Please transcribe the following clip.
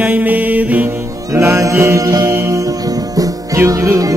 မေသည်လာကြည့်ပြီပြုစု။